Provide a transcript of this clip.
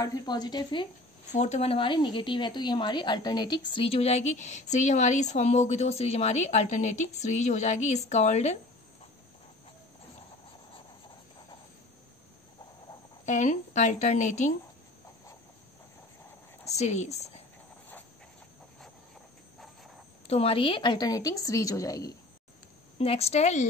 फिर पॉजिटिव, फिर fourth one हमारी निगेटिव है, तो ये हमारी अल्टरनेटिंग सीरीज हो जाएगी। सीरीज हमारी इस फॉर्म में होगी तो सीरीज हमारी अल्टरनेटिंग सीरीज हो जाएगी, is called an alternating series. तो हमारी ये अल्टरनेटिंग सीरीज हो जाएगी। नेक्स्ट है।